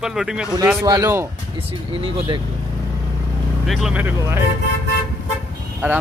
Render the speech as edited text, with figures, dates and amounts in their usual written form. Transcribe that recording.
Loading में तो police वालों इन्हीं को देख लो, देख लो मेरे को भाई। आराम।